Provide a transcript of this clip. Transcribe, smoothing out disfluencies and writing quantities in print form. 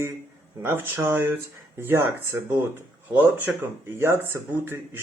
Навчають, як це бути хлопчиком і як це бути.